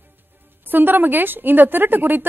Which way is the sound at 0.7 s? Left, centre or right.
Right.